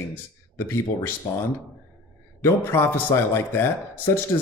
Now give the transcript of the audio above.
The people respond. Don't prophesy like that. Such